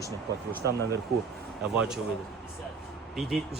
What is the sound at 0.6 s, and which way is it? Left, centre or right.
Speech, right.